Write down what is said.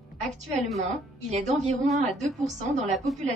Actuellement, il est d'environ 1 à 2% dans la population.